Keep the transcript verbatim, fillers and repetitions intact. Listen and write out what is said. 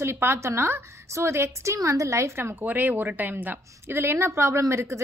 சொல்லி பார்த்தோன்னா, ஸோ இது எக்ஸ்ட்ரீம் வந்து லைஃப் நமக்கு ஒரே ஒரு டைம் தான். இதில் என்ன ப்ராப்ளம் இருக்குது?